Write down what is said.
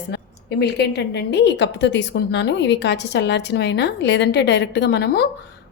ఈ మిల్క్ ఏంటంటే అండి, ఈ కప్పుతో తీసుకుంటున్నాను. ఇవి కాచి చల్లార్చినవైనా లేదంటే డైరెక్ట్గా మనము